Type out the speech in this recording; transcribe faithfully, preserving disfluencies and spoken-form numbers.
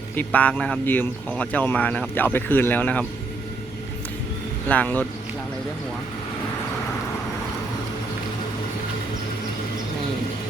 พี่ปาร์คนะครับ ยืมของเจ้ามานะครับ จะเอาไปคืนแล้วนะครับ ล้างรถล้างอะไรด้วยหัว นี่